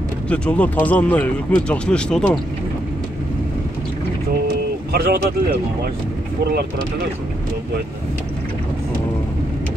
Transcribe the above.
Жолдор таза, мындай өкмөт жакшы эле иштеп атабы? Жол кар жаап атат эле, фуралар турат эле жол боюнда.